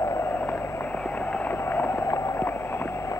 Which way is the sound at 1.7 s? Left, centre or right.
Left.